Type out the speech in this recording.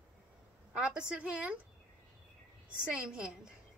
Opposite hand, same hand.